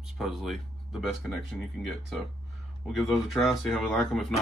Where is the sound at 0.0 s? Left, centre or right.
Centre.